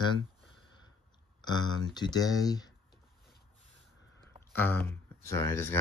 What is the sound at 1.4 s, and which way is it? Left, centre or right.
Speech, centre.